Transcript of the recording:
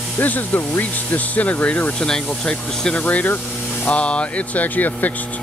This is the Reach Disintegrator. It's an angle type disintegrator. It's actually a fixed